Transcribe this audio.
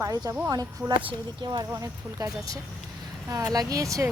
বাড়ি যাব। অনেক ফুল আছে এদিকেও, আরও অনেক ফুল গাছ আছে লাগিয়েছে।